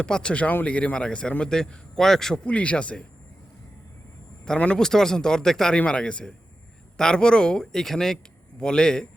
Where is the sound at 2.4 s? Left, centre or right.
Centre.